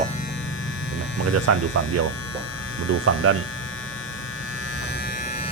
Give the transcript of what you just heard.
เห็นไหมมันก็จะสั้นอยู่ฝั่งเดียว มาดูฝั่งด้าน